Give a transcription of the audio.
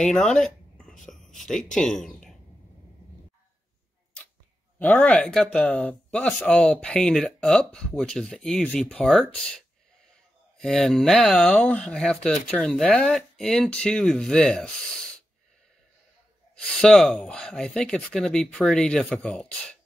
Paint on it, so stay tuned. All right, I got the bus all painted up, which is the easy part. And now I have to turn that into this. So I think it's going to be pretty difficult.